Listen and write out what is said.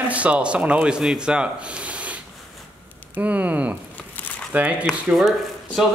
Pencil, someone always needs that. Thank you, Stuart. So